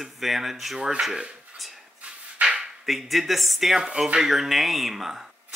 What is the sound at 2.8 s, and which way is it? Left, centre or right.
Speech, centre.